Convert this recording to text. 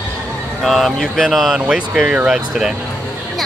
You've been on way scarier rides today. No.